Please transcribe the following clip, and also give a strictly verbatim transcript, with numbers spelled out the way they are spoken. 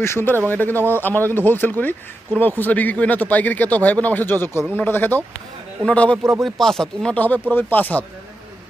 সুন্দর এবং এটা কিন্তু আমরা আমরা কিন্তু হোলসেল করি, কোনো খুচরা বিক্রি করি না। তো পাইকারি ক্রেতা ভাই বোন আমার সাথে যোগাযোগ করবেন। উনাটা দেখা দাও, উনাটা হবে পুরোপুরি পাঁচ হাত, উনাটা হবে পুরোপুরি পাঁচ হাত।